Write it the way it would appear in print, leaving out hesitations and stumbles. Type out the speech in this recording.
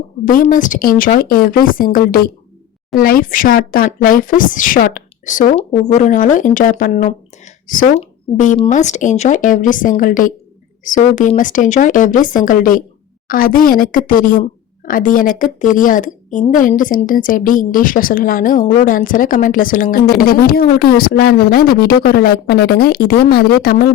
We must enjoy every single day. Life short தான். Life is short. So ஒவ்வொரு நாளும் enjoy பண்ணணும். So we must enjoy every single day. So we must enjoy every single day. அது எனக்கு தெரியும், அது எனக்கு தெரியாது. இந்த ரெண்டு சென்டென்ஸ் எப்படி இங்கிலீஷில் சொல்லலாம்னு உங்களோட ஆன்சரை கமெண்ட்ல சொல்லுங்கள். இந்த வீடியோ உங்களுக்கு யூஸ்ஃபுல்லாக இருந்ததுன்னா இந்த வீடியோக்கு ஒரு லைக் பண்ணிடுங்க. இதே மாதிரி தமிழ்.